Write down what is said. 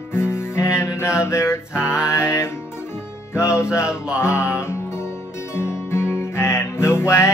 And another time goes along, and the way.